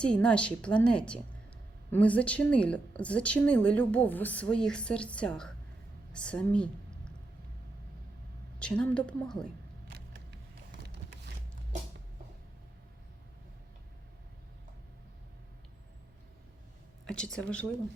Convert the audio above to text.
Цій нашій планеті ми зачинили любов у своїх серцях самі. Чи нам допомогли? А чи це важливо?